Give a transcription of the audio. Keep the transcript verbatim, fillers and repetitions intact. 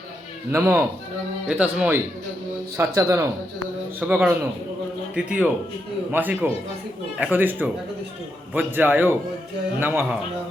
নম এতস্মৈ সাচ্চাদন শুভকরণ তৃতীয় মাসিক একদিষ্ট ভোজ্যায় নমঃ।